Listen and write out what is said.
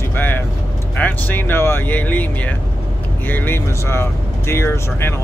Too bad. I haven't seen no Yelim yet. Yelim is deers or antelope.